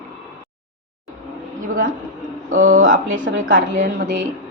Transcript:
हे बघा, आपले सगळे कार्यालयांमध्ये.